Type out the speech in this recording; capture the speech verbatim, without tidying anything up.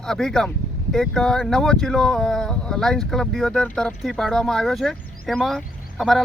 અભિગમ એક નવો ચીલો લાયન્સ ક્લબ દિયોદર તરફથી પાડવામાં આવ્યો છે. એમાં અમારા.